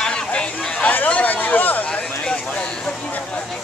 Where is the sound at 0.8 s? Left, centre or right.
Left.